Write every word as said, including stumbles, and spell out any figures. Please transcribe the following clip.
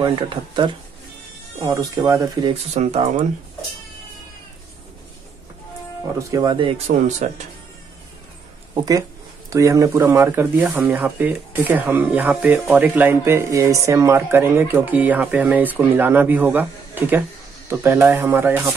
Point अठहत्तर और उसके बाद है फिर एक सौ सत्तावन और उसके बाद है एक सौ उनसठ। ओके, तो ये हमने पूरा मार्क कर दिया। हम यहाँ पे, ठीक है, हम यहाँ पे और एक लाइन पे ये सेम मार्क करेंगे क्योंकि यहाँ पे हमें इसको मिलाना भी होगा। ठीक है, तो पहला है हमारा यहाँ।